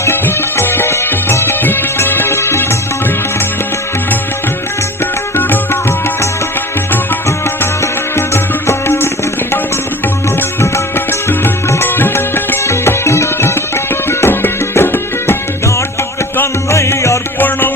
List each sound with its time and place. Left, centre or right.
0.0 s music: left
7.8 s music: left
10.6 s music: left
12.6 s music: left
16.4 s music: left